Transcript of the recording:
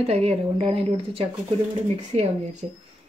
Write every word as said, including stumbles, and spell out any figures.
തികയല്ല, അതുകൊണ്ടാണ് അതിന്റെ അടുത്ത് ചക്കക്കുരു കൂടി മിക്സ് ചെയ്യാമെന്ന് വിചാരിച്ചത്.